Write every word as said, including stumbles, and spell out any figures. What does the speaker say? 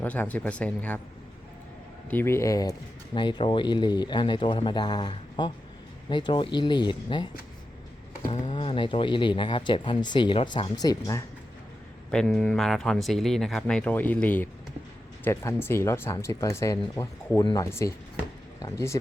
ลด สามสิบเปอร์เซ็นต์ครับ Deviate Nitro Elite อ่า Nitro ธรรมดาอ๋อ Nitro Elite นะ อ่า Nitro Elite นะครับ เจ็ดพันสี่ร้อย ลด สามสิบ นะ เป็น Marathon Series นะครับ Nitro Elite เจ็ดพันสี่ร้อย ลด สามสิบเปอร์เซ็นต์โอ้ยคูณหน่อยสิ สาม ยี่สิบ